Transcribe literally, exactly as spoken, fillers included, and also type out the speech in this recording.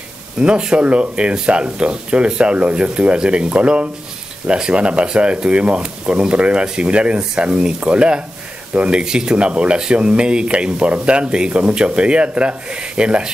No solo en Salto, yo les hablo, yo estuve ayer en Colón, la semana pasada estuvimos con un problema similar en San Nicolás, donde existe una población médica importante y con muchos pediatras, en la